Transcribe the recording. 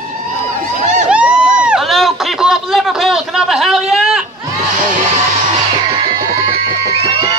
Hello, people of Liverpool, can I have a hell yeah?